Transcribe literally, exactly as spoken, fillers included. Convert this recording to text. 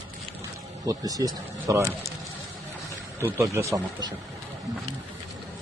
Подпись есть? Вторая. Тут так же само пиши.